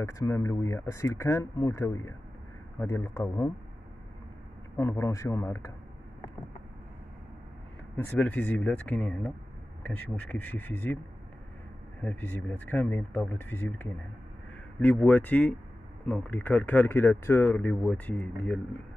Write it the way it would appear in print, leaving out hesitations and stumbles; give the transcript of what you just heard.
تما ملويه، السلكان ملتويان، غادي نلقاوهم ونبرونشيهم مع ال câble. بالنسبة للفيزيبلات كاينين هنا، كان شي مشكل في شي fusible، هنا الفيزيبلات كاملين، tableau fusibles كاين هنا. Les boîtiers، donc les calculateurs، les boîtiers ديال.